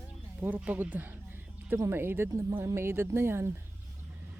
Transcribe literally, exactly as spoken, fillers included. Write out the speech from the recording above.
Puro pagod na. Ito mo, may edad na, mga may edad na yan.